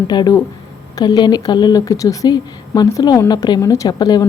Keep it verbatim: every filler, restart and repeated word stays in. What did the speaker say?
అంటాడు. కళ్యాణి కళ్ళలోకి చూసి మనసులో ఉన్న ప్రేమను చెప్పలేవు.